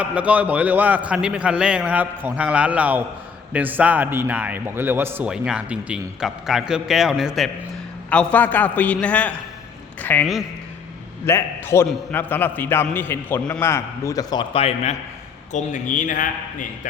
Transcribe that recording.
แล้วก็บอกได้เลยว่าคันนี้เป็นคันแรกนะครับ ของทางร้านเรา Denza D9 บอกได้เลยว่าสวยงามจริงๆ กับการเคลือบแก้วในสเต็ป Alpha Graphene นะฮะ แข็ง และทนนะครับสำหรับสีดำนี่เห็นผลมากๆ ดูจากสอดไฟเห็นไหมกลมอย่างนี้นะฮะนี่แต่